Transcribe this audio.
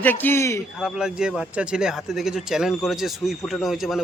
এটা কি খারাপ লাগছে, বাচ্চা ছেলে হাতে দেখেছো চ্যালেঞ্জ করেছে, সুই ফুটানো হয়েছে, মানে।